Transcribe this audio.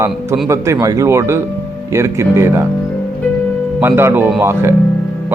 துன்பத்தை மகிழ்வோடு ஏற்கின்றேனா? மன்றாடுவோமாக.